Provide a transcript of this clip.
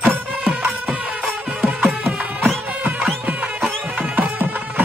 (no speech)